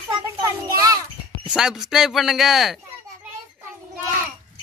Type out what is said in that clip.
Subscribe பண்ணுங்க.